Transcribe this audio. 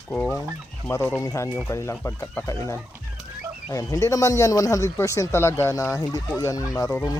Kung marurumihan yung kanilang pagpakainan. Ayan, hindi naman yan 100% talaga na hindi po yan marurumihan.